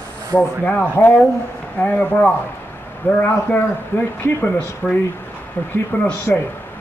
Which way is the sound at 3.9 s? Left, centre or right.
Left.